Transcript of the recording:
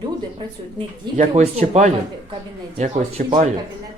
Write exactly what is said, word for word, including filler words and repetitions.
Люди працюють не тільки Я когось у своєму чіпаю? кабі- кабінеті, Я когось а в інших чіпаю? Кабінетах.